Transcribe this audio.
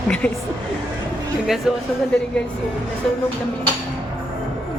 Guys, nagasuso na diri, guys. So, nasunog na mi.